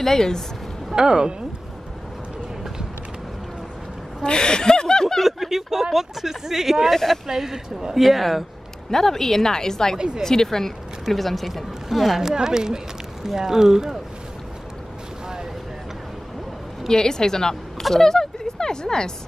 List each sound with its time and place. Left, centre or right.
0.0 s a woman's voice: centre
0.9 s a woman's voice: right
4.2 s speech: left
5.2 s speech: centre
7.9 s speech: centre
8.9 s a woman's voice: centre
9.9 s a woman's voice: right
10.2 s a woman's voice: centre
11.1 s speech: centre
11.9 s speech: centre
16.9 s speech: left